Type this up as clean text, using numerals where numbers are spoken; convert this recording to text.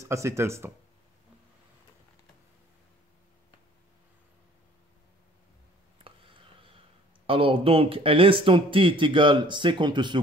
à cet instant. Alors donc, à l'instant t est égal 50 secondes.